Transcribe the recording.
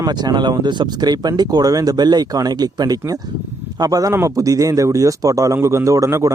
நம்ம சேனலை வந்து சப்ஸ்கிரைப் பண்ணி கூடவே இந்த பெல் ஐக்கானை கிளிக் பண்ணிக்கங்க. அப்போ தான் நம்ம புதிதே இந்த வீடியோஸ் போட்டாலும் உங்களுக்கு வந்து உடனுக்குடன்.